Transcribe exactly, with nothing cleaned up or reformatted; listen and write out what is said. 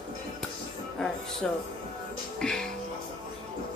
Alright, so.